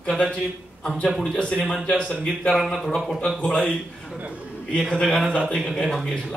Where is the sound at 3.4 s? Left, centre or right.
Centre.